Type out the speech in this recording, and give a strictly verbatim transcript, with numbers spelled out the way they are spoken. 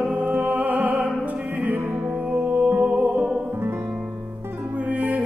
Learned in woe.